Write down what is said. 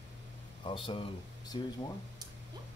Also, Series 1? Yeah.